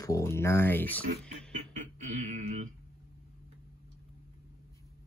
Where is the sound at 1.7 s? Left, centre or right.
Right.